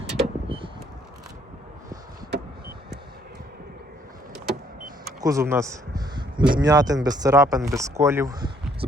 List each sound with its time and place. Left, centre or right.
0.0 s vehicle: centre
5.2 s a man's voice: centre